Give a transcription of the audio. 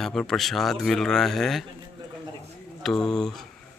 यहाँ पर प्रसाद मिल रहा है। तो।